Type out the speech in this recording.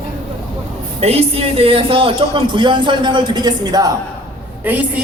AC에 대해서 조금 부연 설명을 드리겠습니다. AC.